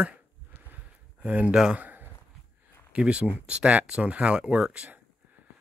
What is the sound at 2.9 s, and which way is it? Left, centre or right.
Speech, right.